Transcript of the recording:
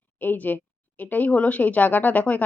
এই যে এটাই হলো সেই জায়গাটা। দেখো।